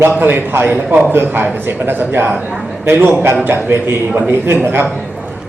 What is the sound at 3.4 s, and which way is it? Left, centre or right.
A man's voice, right.